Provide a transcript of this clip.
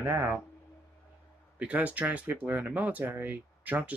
Now, because trans people are in the military, Trump just